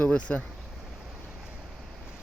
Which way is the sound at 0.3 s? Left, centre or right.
Centre.